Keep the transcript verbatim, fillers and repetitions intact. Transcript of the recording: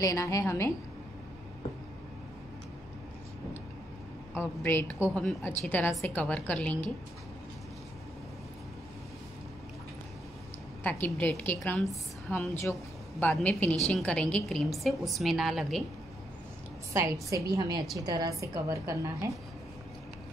लेना है हमें और ब्रेड को हम अच्छी तरह से कवर कर लेंगे ताकि ब्रेड के क्रम्स हम जो बाद में फिनिशिंग करेंगे क्रीम से उसमें ना लगे। साइड से भी हमें अच्छी तरह से कवर करना है।